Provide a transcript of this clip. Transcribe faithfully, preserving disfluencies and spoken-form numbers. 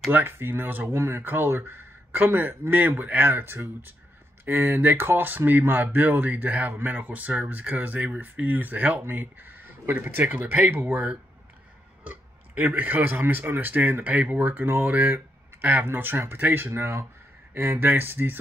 Black females or women of color come at men with attitudes. And they cost me my ability to have a medical service because they refused to help me with a particular paperwork. And because I misunderstand the paperwork and all that, I have no transportation now. And thanks to these